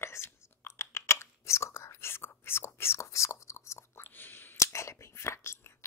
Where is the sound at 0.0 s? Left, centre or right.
Left.